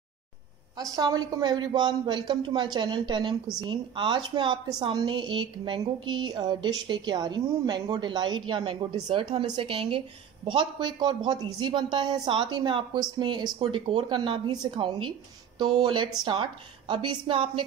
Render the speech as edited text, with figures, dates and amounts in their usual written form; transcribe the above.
अस्सलाम वालेकुम everyone, welcome to my channel 10M Cuisine। आज मैं आपके सामने एक मैंगो की डिश लेके आ रही हूँ, मैंगो डिलाइट या मैंगो डिज़र्ट हम इसे कहेंगे। बहुत क्विक और बहुत इजी बनता है। साथ ही मैं आपको इसमें इसको डिकोर करना भी सिखाऊंगी। तो let's start. अभी इसमें आपने